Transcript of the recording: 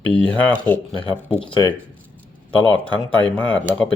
ปี 56 นะครับปลุกเสก ตลอดทั้งไตรมาสแล้วก็เป็น